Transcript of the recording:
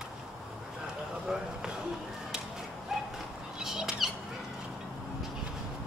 (no speech)